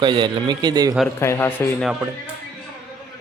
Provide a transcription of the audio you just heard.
જાય એટલે મૂકી દેવી હરખાઈ હાસવીને આપણે.